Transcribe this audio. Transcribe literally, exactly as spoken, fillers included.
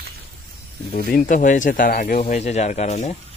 দুদিন তো হয়েছে, তার আগেও হয়েছে, যার কারণে।